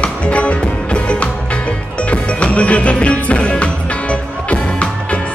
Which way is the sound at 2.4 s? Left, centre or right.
Left.